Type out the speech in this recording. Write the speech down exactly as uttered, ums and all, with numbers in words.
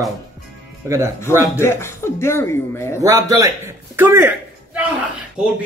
Look at that. Grabbed her. How dare, how dare you, man? Grabbed her like, come here. Ah. Hold.